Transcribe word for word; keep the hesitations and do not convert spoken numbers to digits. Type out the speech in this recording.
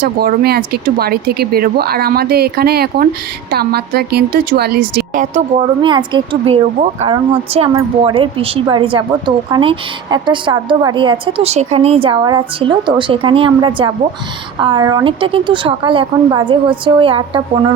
গরমে আজকে একটু বাড়ি থেকে বেরোবো। আর আমাদের এখানে এখন তাপমাত্রা কিন্তু চুয়াল্লিশ ডিগ্রি। এত গরমে আজকে একটু বেরোবো, কারণ হচ্ছে আমার বরের পিসির বাড়ি যাব, তো ওখানে একটা শ্রাদ্ধ বাড়ি আছে, তো সেখানেই যাওয়ার ছিল, তো সেখানেই আমরা যাব। আর অনেকটা কিন্তু সকাল, এখন বাজে হচ্ছে ওই আটটা পনেরো।